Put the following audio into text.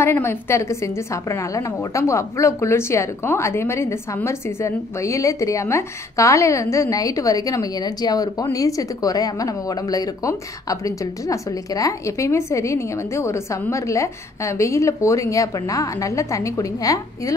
மாதிரி நம்ம இஃப்தாருக்கு செஞ்சு சாப்பிட்றனால நம்ம உடம்பு அவ்வளோ குளிர்ச்சியாக இருக்கும். அதே மாதிரி இந்த சம்மர் சீசன் வெயிலே தெரியாமல் காலையிலேருந்து நைட்டு வரைக்கும் நம்ம எனர்ஜியாகவும் இருப்போம், நீர்ச்சத்து குறையாமல் நம்ம உடம்புல இருக்கும் அப்படின்னு சொல்லிட்டு நான் சொல்லிக்கிறேன். எப்பயுமே சரி, நீங்கள் வந்து ஒரு சம்மரில் வெயிலில் போகிறீங்க அப்படின்னா நல்லா தண்ணி குடிங்க. இதில்.